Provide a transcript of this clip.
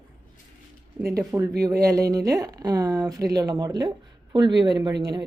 ഇതിന്റെ full view, A ലൈനിൽ ഫ്രില്ലുള്ള model. Full view വരുമ്പോഴിങ്ങനെ വരും.